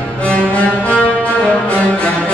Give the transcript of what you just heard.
(no speech)